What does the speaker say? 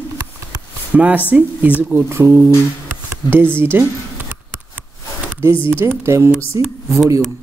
Mass is equal to density times volume.